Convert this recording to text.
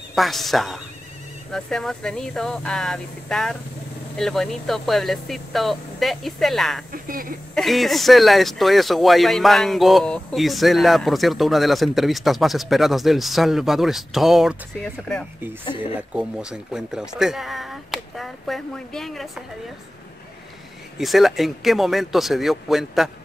Pasa? Nos hemos venido a visitar el bonito pueblecito de Isela. Isela, esto es Guaymango. Isela, por cierto, una de las entrevistas más esperadas del Salvador Store. Sí, eso creo. Isela, ¿cómo se encuentra usted? Hola, ¿qué tal? Pues muy bien, gracias a Dios. Isela, ¿en qué momento se dio cuenta